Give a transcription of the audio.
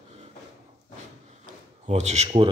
Hoćeš kurac.